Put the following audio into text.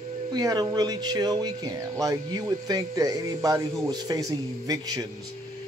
We had a really chill weekend. Like, you would think that anybody who was facing evictions